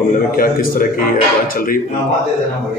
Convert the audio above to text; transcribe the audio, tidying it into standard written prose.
मामले में क्या किस तरह की जांच चल रही है?